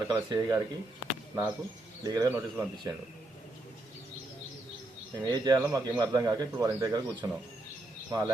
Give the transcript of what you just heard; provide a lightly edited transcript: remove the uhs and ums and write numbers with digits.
Parakala CI గారికి నాకు లీగల్గా నోటీసులు పంపించాడు. మేము ఏం చేయాలో మాకు ఏం అర్థం కాక ఇప్పుడు వాళ్ళ ఇంటి దగ్గర కూర్చున్నాం. మా.